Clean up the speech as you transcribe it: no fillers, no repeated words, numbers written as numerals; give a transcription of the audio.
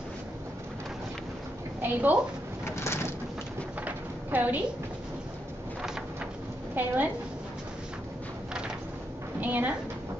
Abel, Cody, Kaylin, Anna,